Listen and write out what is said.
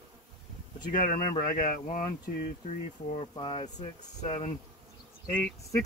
But you got to remember, I got 1, 2, 3, 4, 5, 6, 7, 8, 6.